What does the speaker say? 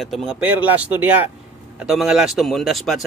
Ato mga pair last to diha. Ato mga last to on the spot.